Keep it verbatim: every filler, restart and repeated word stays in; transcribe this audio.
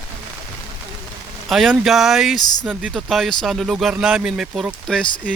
Ayan guys, nandito tayo sa ano, lugar namin, may Purok Tres.